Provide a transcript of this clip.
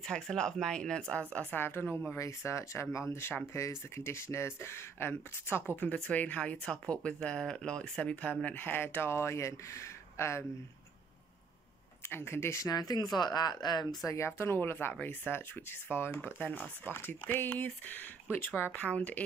It takes a lot of maintenance. As I say, I've done all my research on the shampoos, the conditioners, to top up in between, how you top up with the like semi-permanent hair dye and conditioner and things like that. So yeah, I've done all of that research, which is fine. But then I spotted these, which were £1